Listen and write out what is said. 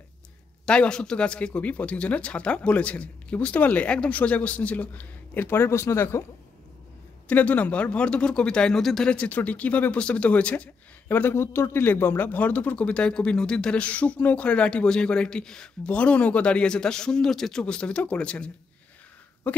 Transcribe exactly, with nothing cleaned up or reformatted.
তাই অশ্বত্থ গাছকে কবি পথিকজনের ছাতা বলেছেন। কি বুঝতে পারলে? একদম সোজা কোশ্চেন ছিল। এর পরের প্রশ্ন দেখো, তিনের দু নম্বর, ভরদুপুর কবিতায় নদীর ধারের চিত্রটি কিভাবে উপস্থাপিত হয়েছে? এবার দেখো উত্তরটি লিখবো আমরা। ভরদুপুর কবিতায় কবি নদীর ধারে শুকনো খড়ের আটি বোঝাই করে একটি বড় নৌকা দাঁড়িয়েছে তার সুন্দর চিত্র উপস্থাপিত করেছেন। ওকে।